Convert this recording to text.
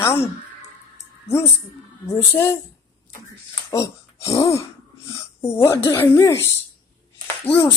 Rusev? Oh, huh? What did I miss?